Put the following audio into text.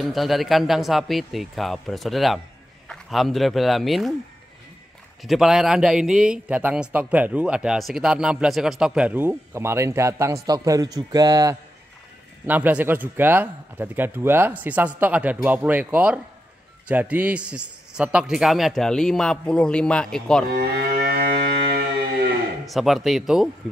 Channel dari Kandang Sapi 3 Bersaudara. Alhamdulillah. Di depan layar Anda ini datang stok baru, ada sekitar 16 ekor stok baru. Kemarin datang stok baru juga 16 ekor juga, ada 32, sisa stok ada 20 ekor. Jadi stok di kami ada 55 ekor. Seperti itu.